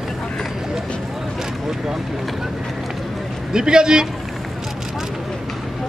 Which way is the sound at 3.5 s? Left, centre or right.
Centre.